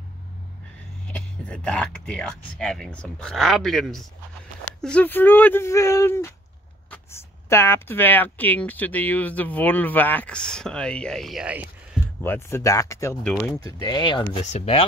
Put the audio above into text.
The doctor is having some problems. The fluid film stopped working, so they used the Woolwax. Ay, ay, ay. What's the doctor doing today on the